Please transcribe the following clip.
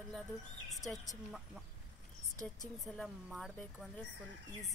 ಎಲ್ಲಾದರೂ ಸ್ಟ್ರೆಚಿಂಗ್ಸ್ ಎಲ್ಲ ಮಾಡಬೇಕು ಅಂದರೆ ಫುಲ್ ಈಸಿ.